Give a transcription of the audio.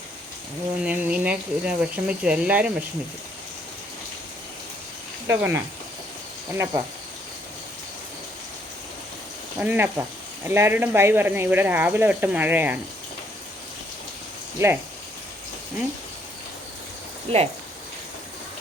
നിന്നെ വിഷമിച്ചു, എല്ലാവരും വിഷമിച്ചു കേട്ടോ. പൊന്ന പൊന്നപ്പ പൊന്നപ്പ എല്ലാവരോടും ബൈ പറഞ്ഞ. ഇവിടെ രാവിലെ തൊട്ട് മഴയാണ് അല്ലേ? അല്ലേ?